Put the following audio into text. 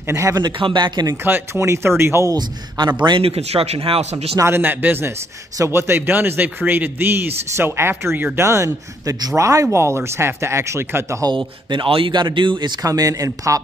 And having to come back in and cut 20, 30 holes on a brand new construction house. I'm just not in that business. So what they've done is they've created these so after you're done, the drywallers have to actually cut the hole. Then all you got to do is come in and pop